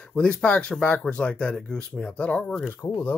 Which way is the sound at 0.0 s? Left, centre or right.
Centre.